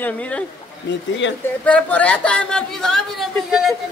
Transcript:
Miren, mi tía. Pero por eso se me olvidó, miren, yo ya tenía.